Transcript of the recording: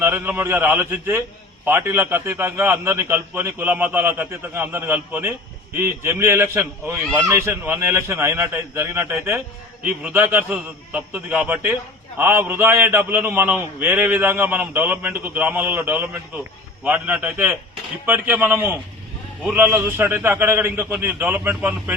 నరేంద్ర మోడీ గారు ఆలోచించి పార్టీలకు అతీతంగా అందరినీ కలుపుకొని, కుల మతాలకు అతీతంగా అందరినీ కలుపుకొని ఈ జమిలీ ఎలక్షన్, ఈ one nation one election జరిగినట్టయితే ఈ వృధా ఖర్చు తప్పుతుంది. కాబట్టి ఆ వృధా అయ్యే డబ్బులను మనం వేరే విధంగా మనం డెవలప్మెంట్ కు, గ్రామాలలో డెవలప్మెంట్ కు వాడినట్టయితే, ఇప్పటికే మనము ఊర్లలో చూసినట్టయితే అక్కడక్కడ ఇంకా కొన్ని డెవలప్మెంట్ పనులు.